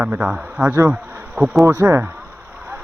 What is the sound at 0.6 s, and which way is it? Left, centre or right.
Speech, right.